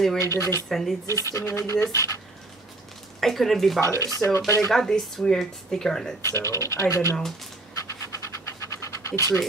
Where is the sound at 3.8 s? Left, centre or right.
Left.